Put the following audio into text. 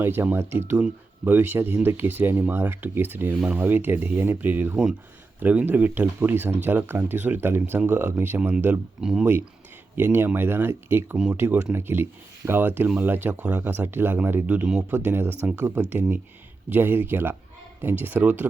मातीतून भविष्यात हिंद केसरी आणि महाराष्ट्र केसरी निर्माण व्हावेत या ध्येयाने प्रेरित होऊन रवींद्र विठ्ठल पुरी, संचालक, क्रांतीसूर्य तालीम संघ, अग्निशमन दल, मुंबई यांनी या मैदानात एक मोठी घोषणा केली. गावातील मल्लाच्या खुराकासाठी लागणारे दूध मोफत देण्याचा संकल्प त्यांनी जाहीर केला. त्यांचे सर्वत्र.